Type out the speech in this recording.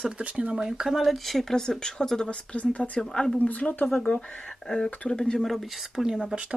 Serdecznie na moim kanale. Dzisiaj przychodzę do Was z prezentacją albumu zlotowego, który będziemy robić wspólnie na warsztatach.